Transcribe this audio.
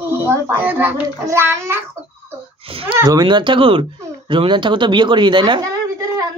রান্না করতো। রবীন্দ্রনাথ ঠাকুর? রবীন্দ্রনাথ ঠাকুর তো বিয়ে করেনি, তাই না?